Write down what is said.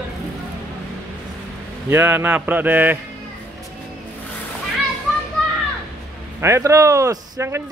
Ya, nabrak deh. Ayo terus, yang kencang.